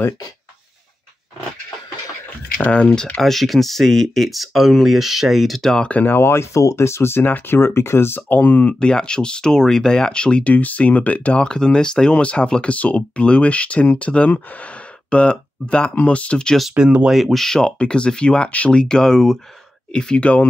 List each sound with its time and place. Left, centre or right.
2.7 s speech: left
3.2 s speech: centre
5.9 s speech: left
6.1 s speech: left
8.3 s speech: left
8.7 s speech: left
10.5 s speech: left
11.3 s speech: left
16.8 s speech: right
17.1 s speech: centre
17.4 s speech: centre
17.7 s speech: left